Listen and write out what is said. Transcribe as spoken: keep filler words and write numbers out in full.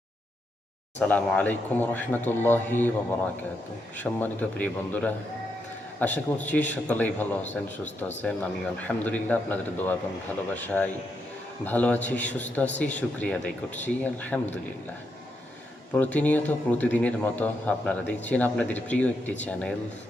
আসসালামু আলাইকুম রহমতুল্লাহি ওবরাকাত। সম্মানিত প্রিয় বন্ধুরা, আশা করছি সকলেই ভালো আছেন, সুস্থ আছেন। আমি আলহামদুলিল্লাহ আপনাদের দোয়া এবং ভালোবাসায় ভালো আছি, সুস্থ আছি, শুক্রিয়া আদায় করছি আলহামদুলিল্লাহ। প্রতিনিয়ত প্রতিদিনের মতো আপনারা দেখছেন আপনাদের প্রিয় একটি চ্যানেল।